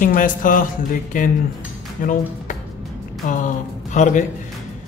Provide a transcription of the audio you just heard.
Match था, लेकिन हार गए।